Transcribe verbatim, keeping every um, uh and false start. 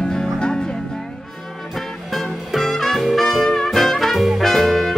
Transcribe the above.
That's it, Harry.